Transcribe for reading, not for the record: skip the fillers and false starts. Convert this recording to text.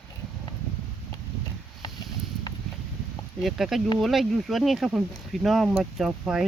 เดี๋ยวก็อยู่ไร่อยู่สวนนี่ครับผมพี่น้องมาจอไฟ